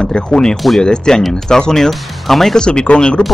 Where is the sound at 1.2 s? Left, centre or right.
Centre.